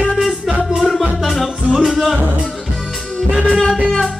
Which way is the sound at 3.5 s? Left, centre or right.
Centre.